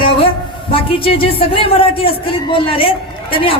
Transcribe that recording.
करावं. बाकीचे जे सगळे मराठी अस्खलित बोलणारे आहेत, त्यांनी.